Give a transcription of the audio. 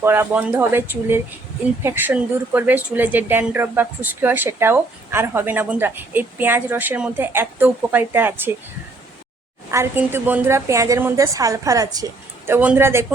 পড়া বন্ধ হবে, চুলের ইনফেকশন দূর করবে, চুলে যে ড্যান্ড্রফ বা খুশকি হয় সেটাও আর হবে না বন্ধুরা। এই পেঁয়াজ রসের মধ্যে এত উপকারিতা আছে। আর কিন্তু বন্ধুরা পেঁয়াজের মধ্যে সালফার আছে। তো বন্ধুরা দেখুন।